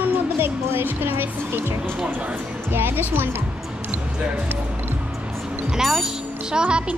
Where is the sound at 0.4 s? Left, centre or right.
Right.